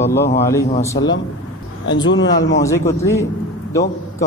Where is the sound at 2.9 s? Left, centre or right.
Centre.